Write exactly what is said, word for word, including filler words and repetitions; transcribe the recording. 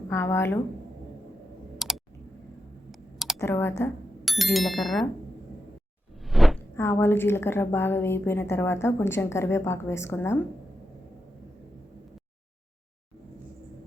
ఆవాలు, తర్వాత జీలకర్ర. ఆవాలు జీలకర్ర బాగా వేగిపోయిన తర్వాత కొంచెం కరివేపాకు వేసుకుందాం.